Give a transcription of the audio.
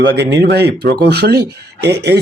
বিভাগের নির্বাহী প্রকৌশলী AH।